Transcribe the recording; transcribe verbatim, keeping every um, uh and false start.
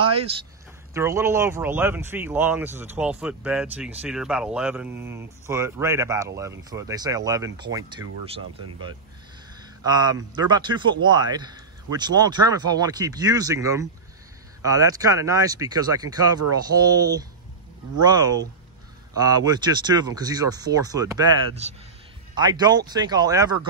Size, they're a little over eleven feet long. This is a twelve foot bed, so you can see they're about eleven foot, right about eleven foot. They say eleven point two or something, but um, they're about two foot wide, which long term, if I want to keep using them, uh, that's kinda nice because I can cover a whole row, uh, with just two of them, 'cause these are four foot beds. I don't think I'll ever go.